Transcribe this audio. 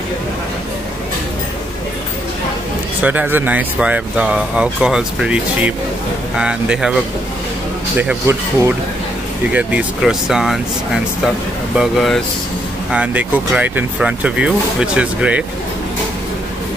So it has a nice vibe. The alcohol's pretty cheap and they have good food. You get these croissants and stuff, burgers, and they cook right in front of you, which is great.